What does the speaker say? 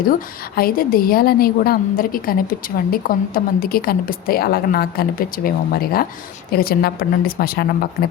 అయితే దెయ్యాలనేవి కూడా అందరికీ కనిపించవండి, కొంతమందికి కనిపిస్తాయి. అలాగ నాకు కనిపించవేమో మరిగా. ఇక చిన్నప్పటి నుండి శ్మశానం పక్కనే.